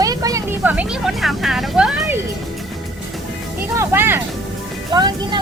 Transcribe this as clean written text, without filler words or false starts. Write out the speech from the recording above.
ฮ้ยก็ยังดีกว่าไม่มีคนถามหานะเว้ย พี่ก็บอกว่า ลองกิน